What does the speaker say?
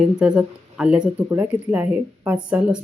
इंचाचा आल्याचा तुकडा घेतला आहे, 5-6.